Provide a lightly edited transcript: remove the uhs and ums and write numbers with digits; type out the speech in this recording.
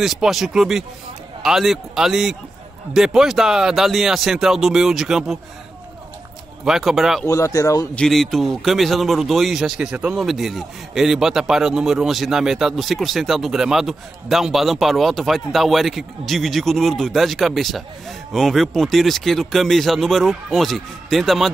Esporte Clube, ali depois da linha central do meio de campo, vai cobrar o lateral direito, camisa número 2, já esqueci até o nome dele. Ele bota para o número 11 na metade do círculo central do gramado, dá um balão para o alto, vai tentar o Eric dividir com o número 2, dá de cabeça. Vamos ver o ponteiro esquerdo, camisa número 11. Tenta mandar.